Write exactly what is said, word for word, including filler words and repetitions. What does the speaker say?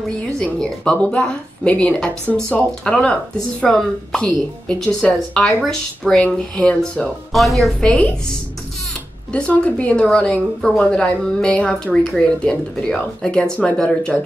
We using here? Bubble bath? Maybe an Epsom salt? I don't know. This is from P. It just says Irish Spring Hand Soap. On your face? This one could be in the running for one that I may have to recreate at the end of the video against my better judgment.